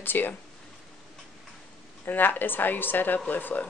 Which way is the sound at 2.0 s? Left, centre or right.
Left.